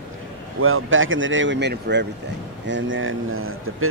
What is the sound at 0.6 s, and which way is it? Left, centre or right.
A man's voice, right.